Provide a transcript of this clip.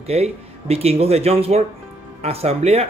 ¿Okay? Vikingos de Jomsborg, Asamblea